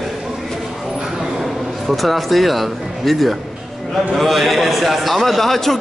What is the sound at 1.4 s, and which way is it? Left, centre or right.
A man's voice, centre.